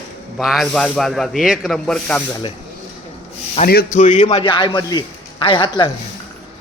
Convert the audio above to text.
बास बास बास बास, एक नंबर काम झालं. आणि एक ही माझी आईमधली आई हात लाव.